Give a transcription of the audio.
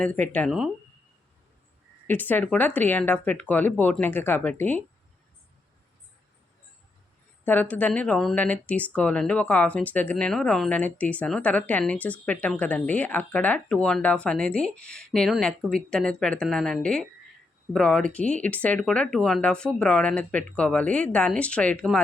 అనేది పెట్టాను. ఇటు సైడ్ కూడా 3.5 పెట్టుకోవాలి, బోట్ నెక్ కాబట్టి. తర్వాత దాన్ని రౌండ్ అనేది తీసుకోవాలండి. ఒక హాఫ్ ఇంచ్ దగ్గర నేను రౌండ్ అనేది తీసాను. తర్వాత 10 ఇంచెస్కి పెట్టాం కదండి, అక్కడ 2.5 అనేది నేను నెక్ విత్ అనేది పెడుతున్నానండి బ్రాడ్కి. ఇటు సైడ్ కూడా 2.5 బ్రాడ్ అనేది పెట్టుకోవాలి. దాన్ని స్ట్రైట్గా.